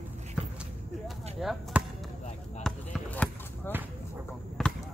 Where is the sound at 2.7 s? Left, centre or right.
Centre.